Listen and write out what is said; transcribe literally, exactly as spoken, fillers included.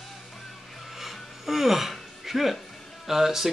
Shit. Uh,